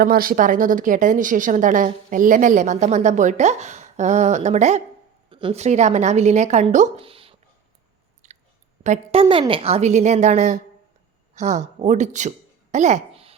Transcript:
മഹർഷി പറയുന്നതൊന്ന് കേട്ടതിന് ശേഷം എന്താണ്, മെല്ലെ മെല്ലെ മന്ദം മന്ദം പോയിട്ട് നമ്മുടെ ശ്രീരാമൻ ആ വില്ലിനെ കണ്ടു. പെട്ടെന്ന് തന്നെ ആ വില്ലിനെ എന്താണ്, ഒടിച്ചു അല്ലേ.